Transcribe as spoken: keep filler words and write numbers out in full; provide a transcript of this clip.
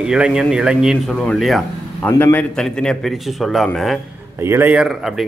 இளைஞன் இளைஞின்னு சொல்லுவோம் இல்லையா, அந்த மாதிரி தனித்தனியாக பிரித்து சொல்லாமல் இளையர் அப்படி.